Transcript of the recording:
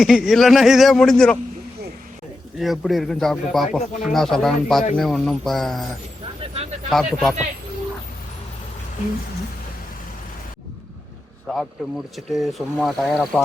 இல்லைன்னா இதே முடிஞ்சிடும். எப்படி இருக்குன்னு சாப்பிட்டு பார்ப்போம். என்ன சொல்கிறாங்கன்னு பார்த்துனே ஒன்றும் இப்போ சாப்பிட்டு பார்ப்போம். சாப்பிட்டு முடிச்சுட்டு சும்மா டயரை.